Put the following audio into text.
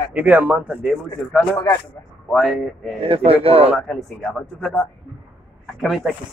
Dhibee ammaan tan deemuu jiru kana, waa'ee dhibee koronaa kan isin gaafachuu fedha. Akkamitti akka